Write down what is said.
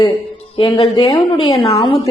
எங்கள் தேவனுடைய நாமத்திற்கு.